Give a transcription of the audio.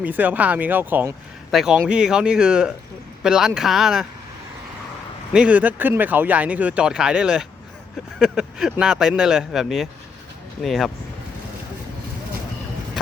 มีเสื้อผ้ามีข้าวของ แต่ของพี่เขานี่คือเป็นร้านค้านะ นี่คือถ้าขึ้นไปเขาใหญ่นี่คือจอดขายได้เลย หน้าเต็นท์ได้เลยแบบนี้ นี่ครับ